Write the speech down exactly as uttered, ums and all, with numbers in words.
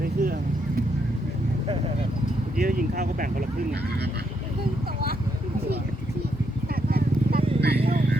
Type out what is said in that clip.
ได้เสื้อ เมื่อกี้ยิงข้าวก็แบ่งคนละครึ่งอะ ครึ่งตัว ฉีกฉีกตัดตัดตัดตัดลูก